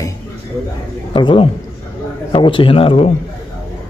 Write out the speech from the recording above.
Algodón. Algo chijena algodón.